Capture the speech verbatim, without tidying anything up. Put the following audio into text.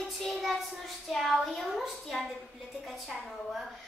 Ceilalți nu știau, eu nu știam de biblioteca cea nouă.